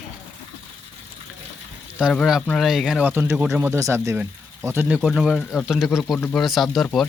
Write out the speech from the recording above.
তারপরে আপনারা এখানে অথেন্টিক কোডের মধ্যে চাপ দেবেন। অথেন্টিক কোড নম্বরে চাপ দেওয়ার পর।